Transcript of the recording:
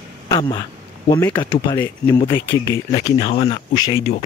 Ama wameweka tu pale ni Muthee Kiengei, lakini hawana ushahidi wa.